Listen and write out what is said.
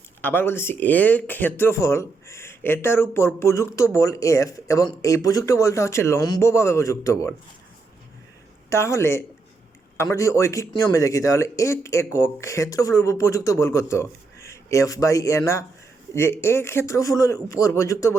আবার বলতেছি, এ ক্ষেত্রফল, এটার উপর প্রযুক্ত বল এফ এবং এই প্রযুক্ত বলটা হচ্ছে লম্বভাবে প্রযুক্ত বল। তাহলে আমরা যদি ঐকিক নিয়মে দেখি, তাহলে এক একক ক্ষেত্রফলের উপর প্রযুক্ত বল কত? এফ বাই এ না? যে এ ক্ষেত্রফলের উপর প্রযুক্ত বল।